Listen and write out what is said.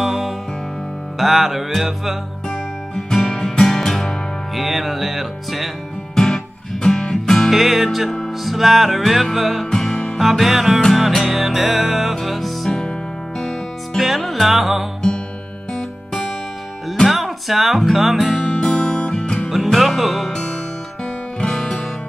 By the river, in a little tent. Hey, just like the river, I've been running ever since. It's been a long, long time coming, but no.